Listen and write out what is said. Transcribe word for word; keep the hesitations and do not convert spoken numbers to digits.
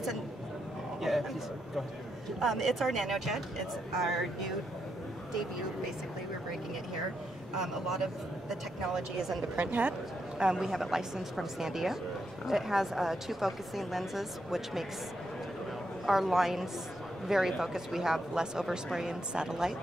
It's an, Yeah, please go ahead. Um, it's our NanoJet. It's our new debut, basically. We're breaking it here. Um, a lot of the technology is in the print head. Um, we have it licensed from Sandia. It has uh, two focusing lenses, which makes our lines very focused. We have less overspray in satellite.